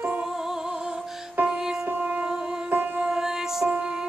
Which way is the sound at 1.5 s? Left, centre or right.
Centre.